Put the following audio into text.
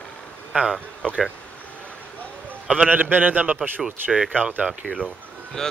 אה, אוקיי. אבל הבן אדם הפשוט שהכרת, כאילו. לא.